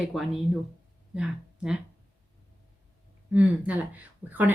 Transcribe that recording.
กว่านี้ดูนะคะนะ นั่นแหละเขาแนะ